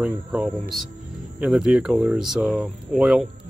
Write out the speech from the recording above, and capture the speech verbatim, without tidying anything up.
Problems. In the vehicle there's uh, oil.